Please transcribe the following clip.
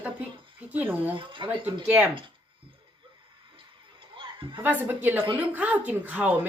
แต่พริกขี้หนูเอาไว้กินแก้ม เพราะว่าสิไปกินแล้วก็ลืมข้าวกินข้าวแหม